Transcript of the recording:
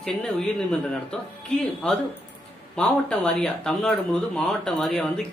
சென்னை உயர்நீதிமன்றம் நடத்தும். அது மாவட்டம் வாரியா, தமிழ்நாடு முழுவதும் மாவட்டம் வாரியா வந்து.